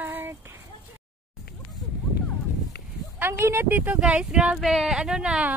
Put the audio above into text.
Ang init dito, guys. Grabe. Ano na?